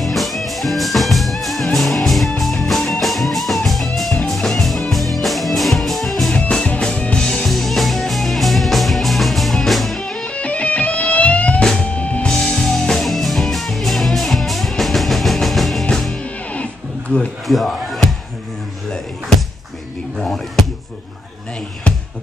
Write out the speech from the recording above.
Good God, them legs made me want to give her my name.